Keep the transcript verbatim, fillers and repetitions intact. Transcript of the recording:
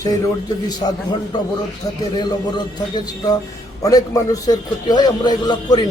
সেই রোড যদি সাত ঘন্টা অবরোধ থাকে, রেল অবরোধ থাকে, সেটা অনেক মানুষের ক্ষতি হয়। আমরা এগুলো করি।